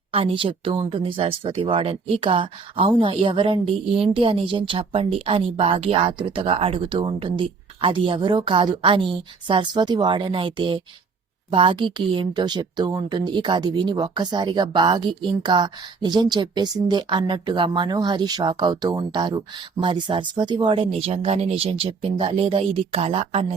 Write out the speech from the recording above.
అని చెప్తూ ఉంటుంది సరస్వతి వార్డెన్. ఇక అవునా, ఎవరండి, ఏంటి ఆ నిజం చెప్పండి అని బాగి ఆతృతగా అడుగుతూ ఉంటుంది. అది ఎవరో కాదు అని సరస్వతి వార్డెన్ అయితే బాగీకి ఏమిటో చెప్తూ ఉంటుంది. ఇక అది విని ఒక్కసారిగా బాగి ఇంకా నిజం చెప్పేసిందే అన్నట్టుగా మనోహరి షాక్ అవుతూ ఉంటారు. మరి సరస్వతి వార్డెన్ నిజంగానే నిజం చెప్పిందా లేదా ఇది కల అన్నది.